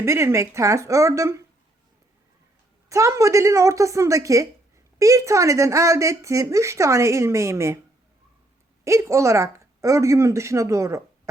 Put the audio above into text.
Bir ilmek ters ördüm. Tam modelin ortasındaki bir taneden elde ettiğim 3 tane ilmeğimi ilk olarak örgümün dışına doğru.